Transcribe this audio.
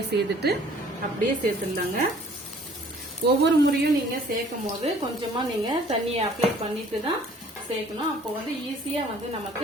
சேர்த்துட்டு அப்படியே சேர்த்துடலாங்க. ஒவ்வொரு முறையும் நீங்கள் சேர்க்கும் போது கொஞ்சமாக நீங்கள் தண்ணியை அப்ளை பண்ணிட்டு தான் சேர்க்கணும். அப்போ வந்து ஈஸியாக வந்து நமக்கு.